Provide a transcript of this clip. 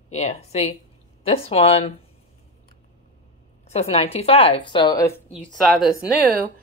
Yeah, see, this one says 925. So if you saw this new,